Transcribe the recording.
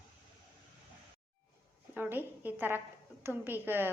ನೋಡಿ, ಈ ಥರ ತುಂಬಿ.